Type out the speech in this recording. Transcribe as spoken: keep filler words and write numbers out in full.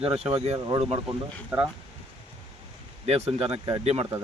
ರಾಜಾರೋಷವಾಗಿ road ಮಾಡಿಕೊಂಡು ಈ ಥರ ದೇವಸ್ಥಾನ ಜನಕ್ಕೆ ಅಡ್ಡಿ ಮಾಡ್ತಾ ಇದ್ದಾರೆ.